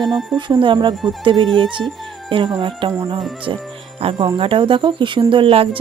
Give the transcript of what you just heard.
যেন খুব সুন্দর আমরা ঘুরতে বেরিয়েছি এরকম একটা মনে হচ্ছে। আর গঙ্গাটাও দেখো কি সুন্দর লাগছে।